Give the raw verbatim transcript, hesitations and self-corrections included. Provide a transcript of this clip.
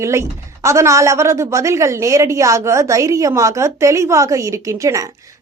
இல்லை. அதனால் அவரது பதில்கள் நேரடியாக, தைரியமாக, தெளிவாக இருக்கின்றன.